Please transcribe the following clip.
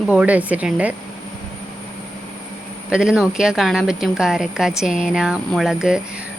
Board വെച്ചിട്ടുണ്ട്. അപ്പോൾ ഇതിൽ നോക്കിയാൽ കാണാൻ പറ്റും കാരക്ക, ചേന, മുളക്,